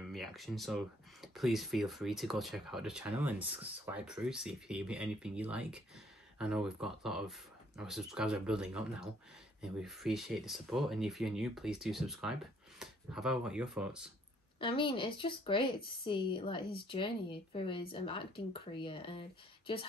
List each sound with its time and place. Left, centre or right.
0.1 s speech: centre
14.6 s speech: centre